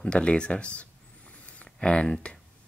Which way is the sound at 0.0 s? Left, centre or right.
Centre.